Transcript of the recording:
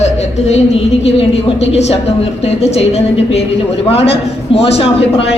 എത്തുകയും നീതിക്ക് വേണ്ടി ഒറ്റയ്ക്ക് ശബ്ദമുയർത്തുകയും ചെയ്തതിന്റെ പേരിൽ ഒരുപാട് മോശം അഭിപ്രായം.